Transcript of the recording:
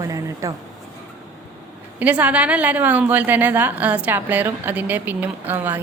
മോനാണ് കേട്ടോ. പിന്നെ സാധാരണ എല്ലാവരും വാങ്ങുമ്പോൾ തന്നെ ഇതാ സ്റ്റാപ്ലെയറും അതിന്റെ പിന്നും വാങ്ങി.